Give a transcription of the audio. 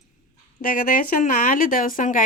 ഇത് ഏകദേശം 4 ദിവസം.